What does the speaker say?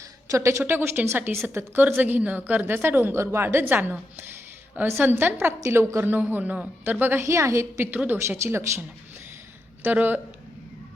छोट्या छोट्या गोष्टींसाठी सतत कर्ज घेणं, कर्जाचा डोंगर वाढत जाणं, संतान प्राप्ती लवकर न होणं. तर बघा, ही आहेत पितृदोषाची लक्षणं. तर.